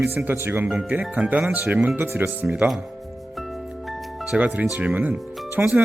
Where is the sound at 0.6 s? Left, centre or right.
Centre.